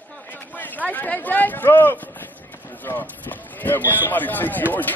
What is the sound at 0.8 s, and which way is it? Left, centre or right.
Speech, centre.